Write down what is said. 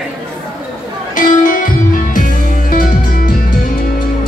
(no speech)